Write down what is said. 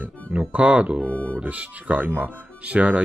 のカードでしか今支払い。